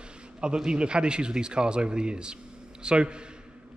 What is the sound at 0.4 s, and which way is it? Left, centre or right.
A man's voice, right.